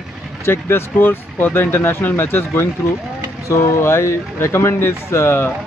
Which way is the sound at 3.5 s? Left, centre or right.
Left.